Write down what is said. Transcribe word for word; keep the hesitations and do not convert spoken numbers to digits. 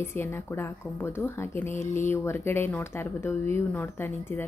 A ಸಿಯನ್ನು ಕೂಡ ಹಾಕೊಬೋದು. ಹಾಗೆಯೇ ಇಲ್ಲಿ ಹೊರಗಡೆ ನೋಡ್ತಾ ಇರ್ಬೋದು, ವ್ಯೂ ನೋಡ್ತಾ ನಿಂತಿದ್ದಾರೆ.